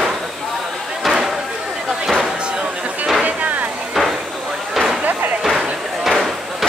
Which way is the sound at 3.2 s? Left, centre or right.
Right.